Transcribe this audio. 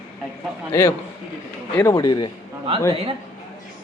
ಏ, ಏನು ಬಡೀರಿ?